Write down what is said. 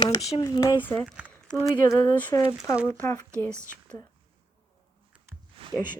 Neyse. Bu videoda da şöyle bir Powerpuff Girls çıktı. Görüşürüz.